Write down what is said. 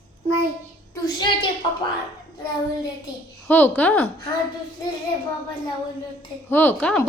नाही, दुसरे ते पप्पा लावले ते. हो का? हा, दुसरे ते बाबा लावले होते. हो का?